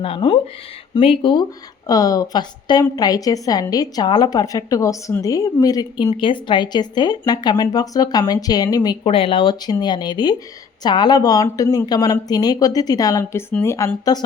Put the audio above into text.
మీకు first time try చేసా అండి, చాలా పర్ఫెక్ట్గా వస్తుంది. మీరు in case try చేస్తే నాకు కమెంట్ బాక్స్లో కమెంట్ చేయండి మీకు కూడా ఎలా వచ్చింది అనేది. చాలా బాగుంటుంది. ఇంకా మనం తినే కొద్దీ తినాలనిపిస్తుంది, అంత.